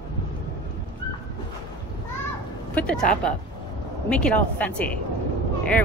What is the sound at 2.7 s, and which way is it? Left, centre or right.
Speech, centre.